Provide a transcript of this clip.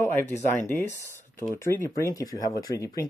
So I've designed this to 3D print if you have a 3D printer.